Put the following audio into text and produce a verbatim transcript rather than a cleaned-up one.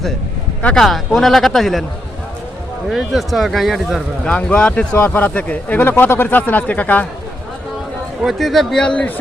কাকা, কোন এলাকাতে ছিলেন? এই যে গাইয়াটি চরপাড়া। গাঙ্গুয়াটি চরপাড়া থেকে। এগুলো কত করে চাচ্ছেন আজকে কাকা? ওইতে বিয়াল্লিশ।